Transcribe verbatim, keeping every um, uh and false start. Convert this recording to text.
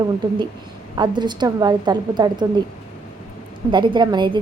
ఉంటుంది. అదృష్టం వారి తలుపు తడుతుంది. దరిద్రం అనేది.